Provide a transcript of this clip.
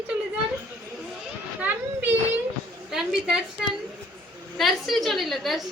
சொல்லு தம்பி, தம்பி தர்ஷன், தர்ஷினி சொல்லல.